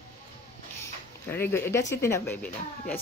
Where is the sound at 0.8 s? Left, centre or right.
Centre.